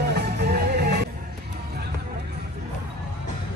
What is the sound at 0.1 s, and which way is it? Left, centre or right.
Music, right.